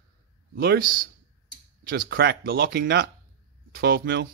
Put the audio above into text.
Loose, just crack the locking nut, 12 mil.